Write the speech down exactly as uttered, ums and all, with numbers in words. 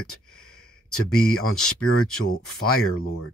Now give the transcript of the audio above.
To be on spiritual fire, Lord.